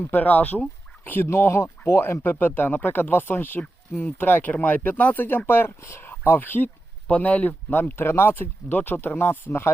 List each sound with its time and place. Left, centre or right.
0.0 s speech: left
1.3 s speech: left
2.3 s speech: left
7.9 s speech: left
9.5 s speech: left